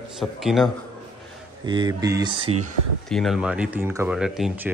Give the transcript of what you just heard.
सबकी ना A B C, 3 अलमारी, 3 कबर्ड है, 3 चेयर।